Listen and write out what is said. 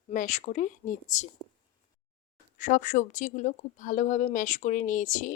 Mash করে নিচ্ছি। সব সবজিগুলো খুব ভালোভাবে ম্যাশ করে নিয়েছি।